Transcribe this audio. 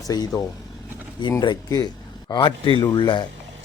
செய்தோம். இன்றைக்கு ஆற்றிலுள்ள.